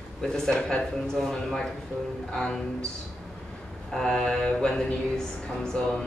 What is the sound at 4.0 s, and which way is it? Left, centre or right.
Speech, centre.